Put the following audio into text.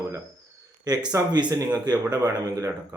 Exam fees നിങ്ങൾക്ക് എവിടെ വേണമെങ്കിലും അടക്കാം.